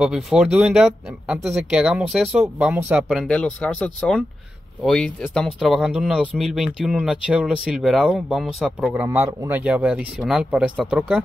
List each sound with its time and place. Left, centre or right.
0.0 s speech: centre